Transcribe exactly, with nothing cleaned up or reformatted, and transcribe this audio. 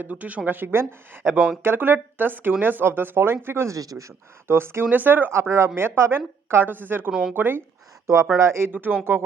দুটির সংজ্ঞা শিখবেন এবং calculate the skewness of the following frequency distribution। তো স্কিউনেসের আপনারা ম্যাথ পাবেন, কার্টোসিসের কোনো অঙ্ক নেই। তো আপনারা এই দুটি অঙ্ক।